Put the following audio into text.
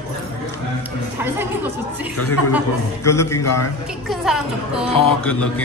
잘생긴 거 좋지. 잘생긴 거 좋고. Good looking guy. 키 큰 사람 좋고. Tall, good looking.